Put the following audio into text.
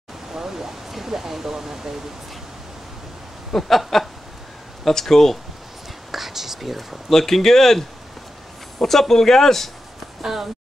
Oh yeah, look at the angle on that baby. That's cool. God, she's beautiful. Looking good. What's up, little guys?